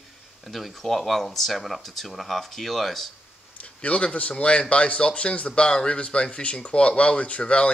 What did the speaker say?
and doing quite well on salmon up to 2.5 kilos. If you're looking for some land-based options, the Barwon River's been fishing quite well with trevally